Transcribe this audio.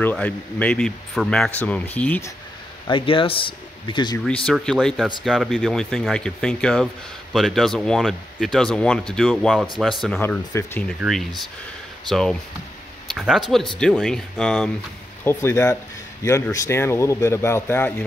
Maybe for maximum heat, I guess, because you recirculate. That's got to be the only thing I could think of, but it doesn't want it to do it while it's less than 115 degrees. So that's what it's doing. Hopefully that you understand a little bit about that.